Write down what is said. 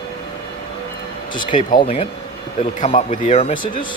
Just keep holding it. It'll come up with the error messages.